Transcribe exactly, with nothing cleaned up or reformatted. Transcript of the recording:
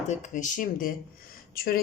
Ve şimdi çörek.